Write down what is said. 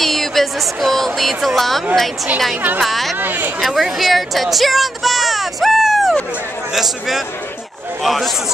CU Business School Leeds alum, 1995, and we're here to cheer on the Bobs! Woo! This event? Oh, this is